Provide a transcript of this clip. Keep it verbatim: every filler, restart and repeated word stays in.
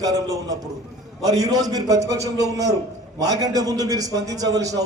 అధికారంలో ఉన్నప్పుడు. మరి ఈ రోజు మీరు ప్రతిపక్షంలో ఉన్నారు, మాకంటే ముందు మీరు స్పందించవలసిన.